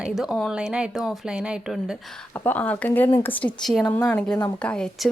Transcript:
ഇത് ഓൺലൈനായിട്ടും ഓഫ്ലൈനായിട്ടും ഉണ്ട്. അപ്പോൾ ആർക്കെങ്കിലും നിങ്ങൾക്ക് സ്റ്റിച്ച് ചെയ്യണം എന്നാണെങ്കിൽ നമുക്ക് അയച്ച്.